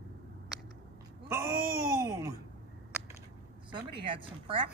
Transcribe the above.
Boom! Somebody had some practice.